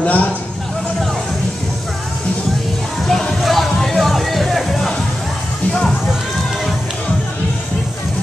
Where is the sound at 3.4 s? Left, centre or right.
Centre.